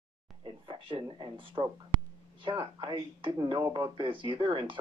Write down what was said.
Infection and stroke. Yeah, I didn't know about this either until